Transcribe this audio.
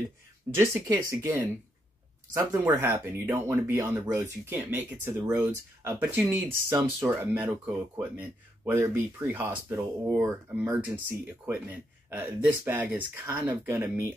Just in case, again, something were to happen, you don't want to be on the roads, you can't make it to the roads, but you need some sort of medical equipment, whether it be pre-hospital or emergency equipment. This bag is kind of going to meet